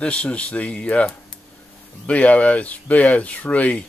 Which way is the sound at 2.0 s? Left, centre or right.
Left.